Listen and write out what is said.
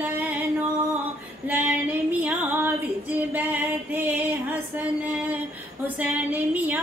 लैनो लैन मियाँ विच बैठे हसन हुसैन मियाँ।